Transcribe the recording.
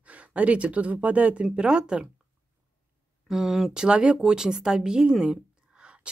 Смотрите, тут выпадает император. Человек очень стабильный.